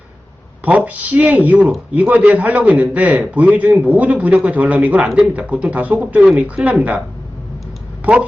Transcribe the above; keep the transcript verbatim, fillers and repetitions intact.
법 시행 이후로 이거에 대해서 하려고 했는데 보유 중인 모든 분양권 정하려면 이건 안 됩니다. 보통 다 소급적용이 큰일 납니다. 법.